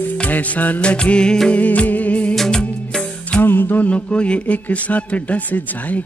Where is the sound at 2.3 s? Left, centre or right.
Centre.